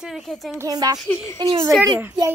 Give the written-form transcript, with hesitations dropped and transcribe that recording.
To the kitchen, came back, and he was like there. Yeah.